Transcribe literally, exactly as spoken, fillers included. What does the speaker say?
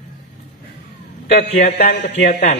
Kegiatan-kegiatan.